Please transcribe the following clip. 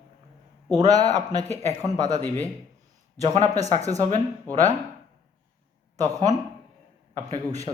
ওরা আপনাকে এখন বাধা দিবে, যখন আপনি সাকসেস হবেন ওরা তখন আপনাকে উৎসাহ।